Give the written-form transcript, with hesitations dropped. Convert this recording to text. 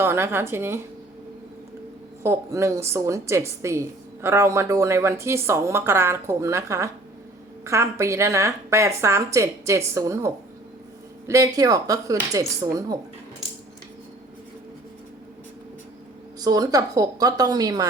ต่อนะคะทีนี้ 61074 เรามาดูในวันที่ 2 มกราคมนะคะ ข้ามปีแล้วนะ 837706 เลขที่ออกก็คือ 706 0 กับ 6 ก็ต้องมีมา